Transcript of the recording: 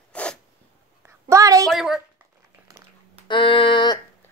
Body. Body part.